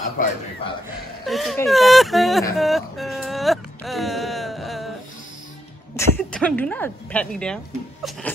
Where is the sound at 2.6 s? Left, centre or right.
Centre.